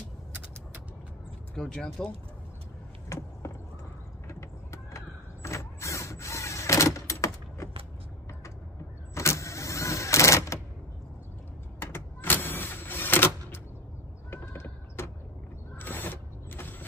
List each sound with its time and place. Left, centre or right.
1.5 s speech: centre
3.1 s a sound: left
4.3 s vehicle: left
9.1 s vehicle: left
11.8 s power windows: left
14.3 s a sound: left
15.8 s vehicle: left